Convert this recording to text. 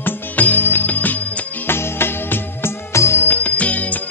(no speech)